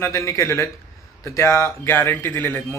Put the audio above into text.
त्यांनी केलेल्या आहेत, तर त्या गॅरंटी दिलेल्या आहेत.